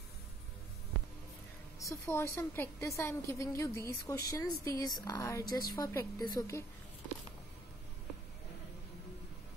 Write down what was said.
So for some practice, I am giving you these questions. These are just for practice, okay?